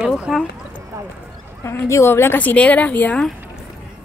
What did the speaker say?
Roja. Digo, blancas y negras, ya.